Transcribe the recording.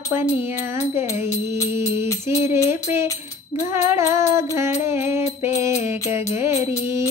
पनिया गई, सिर पे घड़ा घड़े पे गगरी।